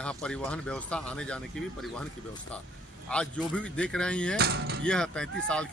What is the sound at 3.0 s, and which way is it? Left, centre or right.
Speech, centre.